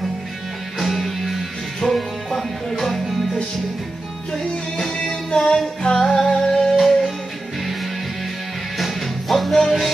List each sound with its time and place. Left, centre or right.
0.7 s music: centre
1.8 s music: left
2.8 s music: centre
4.3 s music: centre
5.9 s music: centre
6.8 s music: centre
8.7 s music: centre